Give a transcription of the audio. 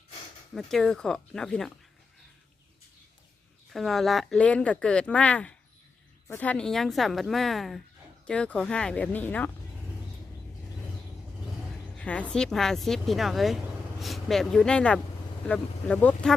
มาเจอเคราะห์เนาะพี่น้อง คันว่าละเหลนก็เกิดมา บ่ทันอีหยังซ้ำ บัดมาเจอเคราะห์ฮ้ายแบบนี้เนาะ 50-50 พี่น้องเอ้ย แบบอยู่ในระบบธรร